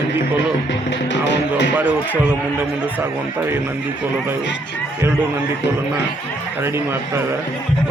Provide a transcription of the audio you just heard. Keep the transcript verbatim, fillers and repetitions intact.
ನಂದಿಕೋಲು ಆ ಒಂದು ಅಂಬಾರಿ ಉತ್ಸವದ ಮುಂದೆ ಮುಂದೆ ಸಾಗುವಂಥ ಈ ನಂದಿಕೋಲದ ಎರಡು ನಂದಿಕೋಲನ್ನು ರೆಡಿ ಮಾಡ್ತಾ ಇದ್ದಾರೆ.